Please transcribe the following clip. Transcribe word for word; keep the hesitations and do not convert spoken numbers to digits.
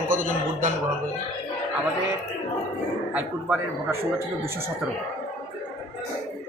কতজন ভোটদান গ্রহণ করেছে? আমাদের হাইকোর্ট বারের ভোটার সংখ্যা ছিল দুশো সতেরো।